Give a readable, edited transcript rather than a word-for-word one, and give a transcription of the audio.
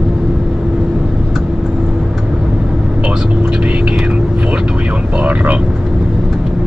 Az út végén forduljon balra.